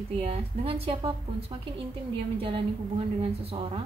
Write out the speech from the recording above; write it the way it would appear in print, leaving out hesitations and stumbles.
Gitu ya. Dengan siapapun, semakin intim dia menjalani hubungan dengan seseorang,